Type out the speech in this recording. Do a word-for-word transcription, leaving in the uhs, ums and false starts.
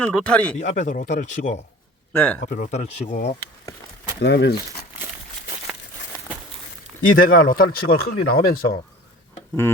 로타리. 이 앞에서 로타를 치고 네. 앞에 로타를 치고 그다음에 이 대가 로타를 치고 흙이 나오면서. 음.